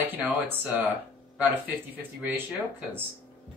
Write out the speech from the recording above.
Like, you know, it's about a 50-50 ratio because